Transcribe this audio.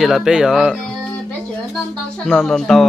Là bây giờ nó tàu.